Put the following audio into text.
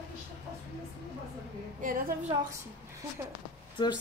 Ja, dat hebben ze al gezien.